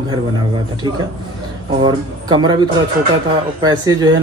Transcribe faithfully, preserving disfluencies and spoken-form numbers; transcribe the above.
घर बना हुआ था, ठीक है। और कमरा भी थोड़ा छोटा था और पैसे जो है।